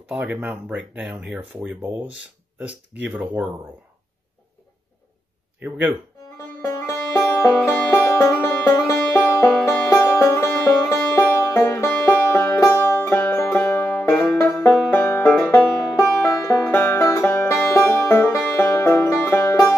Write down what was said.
Foggy Mountain breakdown here for you boys. Let's give it a whirl. Here we go.